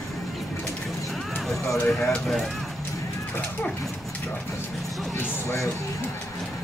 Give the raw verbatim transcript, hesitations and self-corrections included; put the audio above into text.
I thought I had that. Just slam.